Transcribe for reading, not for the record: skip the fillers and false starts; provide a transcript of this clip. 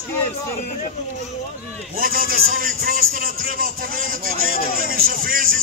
Odavde sa ovih prostora treba pomenuti dedu Lemiša Fezića.